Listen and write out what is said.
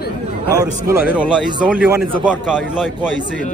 Our school والله is the only one in the park I like YSL.